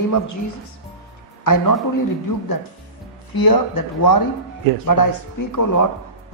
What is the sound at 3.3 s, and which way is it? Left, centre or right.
Speech, left.